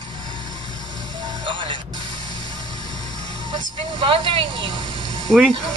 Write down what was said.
Ang alin? What's been bothering you? Uy!